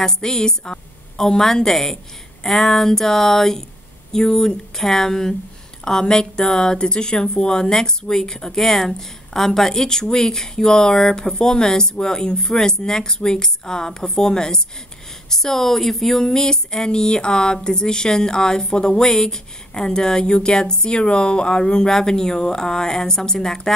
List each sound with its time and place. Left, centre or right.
0.0 s speech: centre